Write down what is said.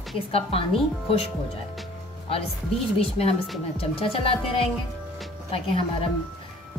कि इसका पानी खुश्क हो जाए। और इस बीच बीच में हम इसके चमचा चलाते रहेंगे ताकि हमारा।